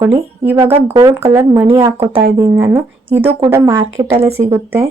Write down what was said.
ಇವಾಗ gold colour ಮಣಿ ಹಾಕೋತಾ ಇದ್ದೀನಿ ನಾನು. ಇದು ಕೂಡ ಮಾರ್ಕೆಟಲ್ಲೇ ಸಿಗುತ್ತೆ.